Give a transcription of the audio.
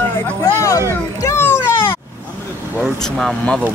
Bro, you do that. Word to my mother.